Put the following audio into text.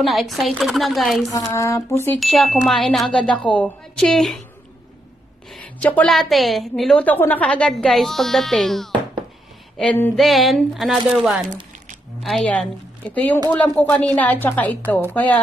Na excited na, guys. Pusit siya, kumain na agad ako. Chi! Tsokolate. Niluto ko na kaagad, guys, pagdating. And then, another one. Ayan. Ito yung ulam ko kanina at saka ito. Kaya,